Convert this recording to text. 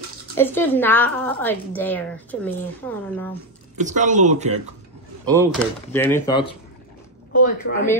It's just not like there to me. I don't know. It's got a little kick. A little kick. Danny, thoughts? Oh, I tried.